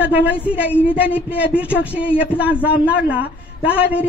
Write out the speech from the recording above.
Dolayısıyla iğneden ipliğe birçok şeye yapılan zamlarla daha verimli.